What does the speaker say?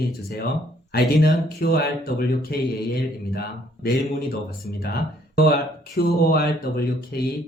주세요. 아이디는 QRWKAL입니다. 메일 문의도 받습니다. QORWK.